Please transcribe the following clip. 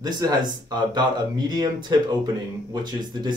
This has about a medium tip opening, which is the